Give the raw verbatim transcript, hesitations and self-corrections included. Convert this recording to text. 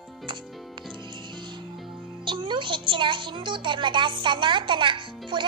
ಇನ್ನೂ ಹೆಚ್ಚಿನ ಹಿಂದೂ ಧರ್ಮದ ಸನಾತನ ಪುರ.